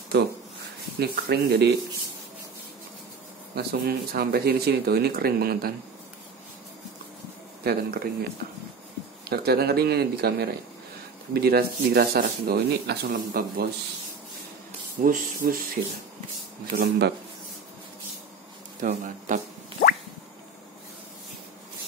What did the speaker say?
Tuh, ini kering jadi langsung sampai sini-sini tuh. Ini kering banget kan. Kelihatan kering ya. Kelihatan keringnya di kamera ya. Tapi dirasa-rasa tuh ini langsung lembab bos. Bus bus gitu. Langsung lembab. Tuh mantap.